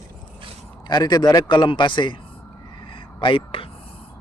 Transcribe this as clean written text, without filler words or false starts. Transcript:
આ રીતે દરેક કલમ પાસે પાઇપ.